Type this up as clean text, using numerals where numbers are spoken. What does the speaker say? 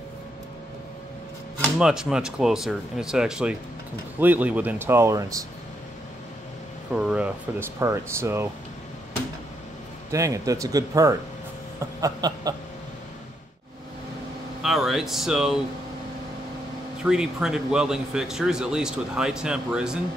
Much, much closer, and it's actually completely within tolerance for this part. So, dang it, that's a good part. All right, so 3D printed welding fixtures, at least with high temp resin,